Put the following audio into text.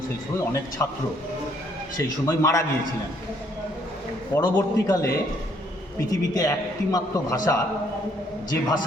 সেই সময় অনেক ছাত্র সেই সময় মারা গিয়েছিলেন। পরবর্তীকালে পৃথিবীতে একটি মাত্র ভাষা, যে ভাষা।